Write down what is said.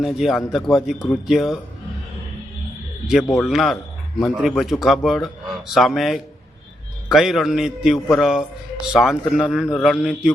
જે આતંકવાદી કૃત્ય જે બોલનાર મંત્રી બચુ ખાબડ સામે કઈ રણનીતિ ઉપર, શાંત રણનીતિ?